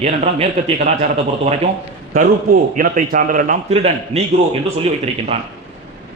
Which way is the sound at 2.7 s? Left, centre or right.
Right.